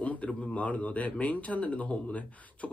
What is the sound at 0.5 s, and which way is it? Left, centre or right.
Speech, left.